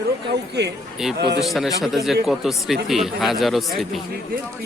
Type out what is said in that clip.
এই প্রতিষ্ঠানের সাথে যে কত স্মৃতি, হাজারো স্মৃতি।